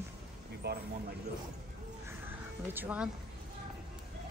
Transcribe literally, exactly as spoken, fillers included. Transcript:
We bought him one like this. Which one?